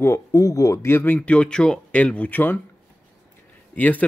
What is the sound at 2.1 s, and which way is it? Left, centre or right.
Speech, left.